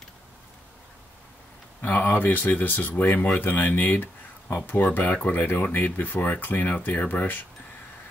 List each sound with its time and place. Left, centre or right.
1.8 s speech: left